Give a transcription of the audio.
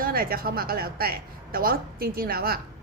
อะไรจะเข้ามาก็แล้วแต่ แต่ว่าจริง ๆ แล้วอะ